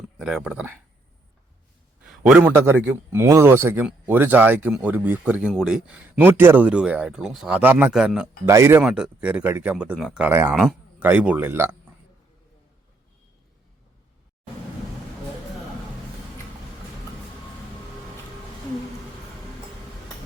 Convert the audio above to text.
രേഖപ്പെടുത്തണേ. ഒരു മുട്ടക്കറിക്കും 3 ദോശയ്ക്കും ഒരു ചായക്കും ഒരു ബീഫ് കറിക്കും കൂടി 160 രൂപയായിട്ടുള്ളൂ. സാധാരണക്കാരന് ധൈര്യമായിട്ട് കയറി കഴിക്കാൻ പറ്റുന്ന കടയാണ്, കൈപൊള്ളില്ല.